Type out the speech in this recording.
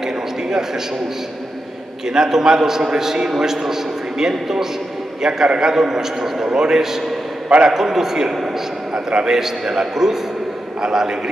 Que nos diga Jesús, quien ha tomado sobre sí nuestros sufrimientos y ha cargado nuestros dolores para conducirnos a través de la cruz a la alegría.